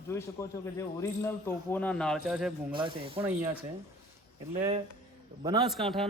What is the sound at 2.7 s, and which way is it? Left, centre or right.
Speech, centre.